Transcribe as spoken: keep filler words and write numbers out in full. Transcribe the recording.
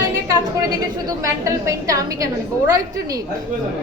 লাইনে কাজ করে দেখে শুধু মেন্টাল পেইনটা আমি কেন নিব, ওরাও একটু নিক।